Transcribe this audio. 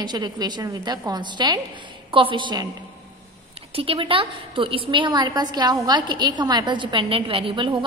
Equation with the constant coefficient. ठीक है बेटा, तो इसमें हमारे पास क्या होगा कि एक हमारे पास डिपेंडेंट वेरिएबल होगा।